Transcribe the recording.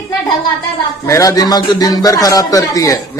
इतना ढंग आता है बात करने का। मेरा दिमाग तो दिन भर खराब करती है।